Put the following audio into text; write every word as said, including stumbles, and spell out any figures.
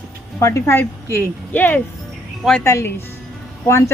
Forty five K. Yes. পঁয়তাল্লিশ, পঞ্চাশ।